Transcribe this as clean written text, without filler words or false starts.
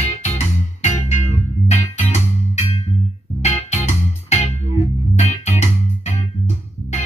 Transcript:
(no speech)